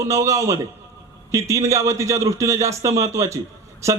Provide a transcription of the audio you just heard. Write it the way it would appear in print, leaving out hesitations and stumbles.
नवगावमध्ये. ही तीन गावं तिच्या दृष्टीने जास्त महत्वाची.